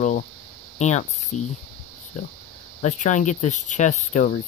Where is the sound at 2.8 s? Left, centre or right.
Centre.